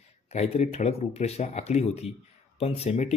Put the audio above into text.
काहीतरी ठळक रूपरेषा आखली होती, पण सेमिटिक.